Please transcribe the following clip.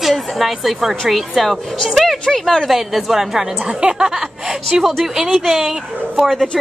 Nicely for a treat. So she's very treat motivated is what I'm trying to tell you. She will do anything for the treat.